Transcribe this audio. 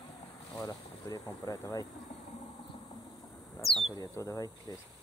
Bora, cantoria completa, vai. Dá a cantoria toda, vai, desce.